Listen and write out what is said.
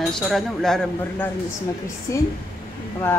So'radim, ular birlarini ismi Kristin va.